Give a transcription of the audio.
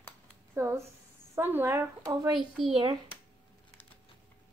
So somewhere over here.